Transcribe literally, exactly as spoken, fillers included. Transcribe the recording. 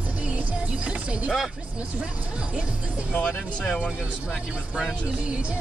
You could say we've got Christmas wrapped up. Oh, I didn't say I wasn't going to smack you with branches.